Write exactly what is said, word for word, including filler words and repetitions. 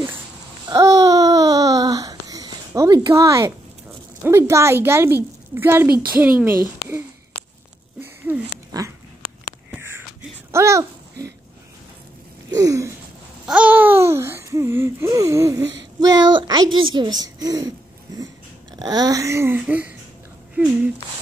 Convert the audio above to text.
Oh, oh my god. Oh my god, you gotta be, you gotta be kidding me. Oh no. Oh. Well, I just give us. Uh, hmm.